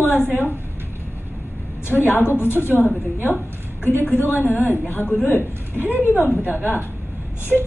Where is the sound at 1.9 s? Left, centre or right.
Left.